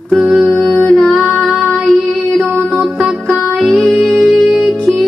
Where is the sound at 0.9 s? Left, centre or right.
Centre.